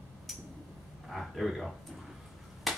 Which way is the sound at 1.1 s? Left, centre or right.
Centre.